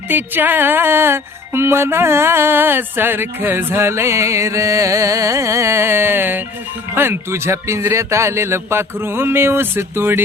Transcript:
तिच्या मनासारखं झालंय र. अन तुझ्या पिंजऱ्यात आलेलं पाखरू मी ऊस तोडी.